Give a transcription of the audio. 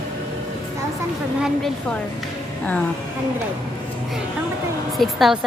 6,504. Ah. 100. Ang ba tayo? 6,000.